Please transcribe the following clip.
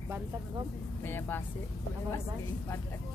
Bantag gom. Bayabasi. Bayabasi, bantag.